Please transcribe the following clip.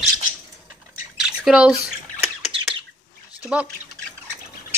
Skittles. Just about.